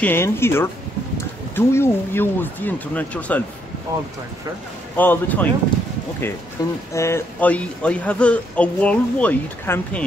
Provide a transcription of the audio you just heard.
Shane here. Do you use the internet yourself? All the time, sir. All the time? Yeah. Okay. And I have a worldwide campaign.